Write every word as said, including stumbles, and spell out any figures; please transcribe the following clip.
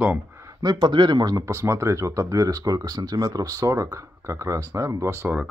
Дом. Ну и по двери можно посмотреть, вот от двери сколько сантиметров, сорок как раз, наверное, два сорок.